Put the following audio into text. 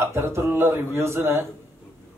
അത്തരത്തിലുള്ള റിവ്യൂസിന്.